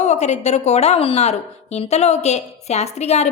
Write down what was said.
ఒకరిద్దరు కూడా ఉన్నారు. ఇంతలోకే శాస్త్రిగారి.